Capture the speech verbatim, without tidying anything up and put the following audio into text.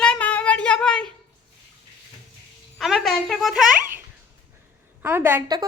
মামা বাড়ি যাবো। আমার ব্যাগটা কোথায়? আমার ব্যাগটা।